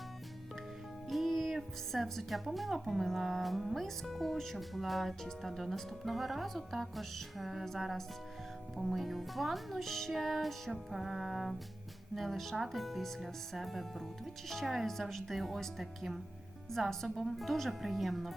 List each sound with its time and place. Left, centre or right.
1.1 s speech: centre